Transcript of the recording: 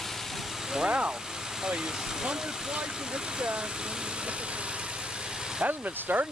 Wow. Punch it twice and hit the gas. Hasn't been starting.